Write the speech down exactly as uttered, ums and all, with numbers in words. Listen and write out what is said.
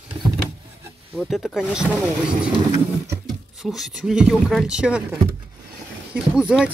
Вот это, конечно, новость. Слушайте, у нее крольчата. И пузатики.